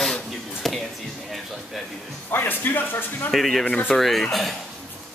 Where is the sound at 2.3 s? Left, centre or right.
Left.